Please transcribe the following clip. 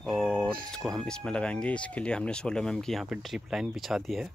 और इसको हम इसमें लगाएंगे। इसके लिए हमने 16 mm की यहाँ पे ड्रिप लाइन बिछा दी है।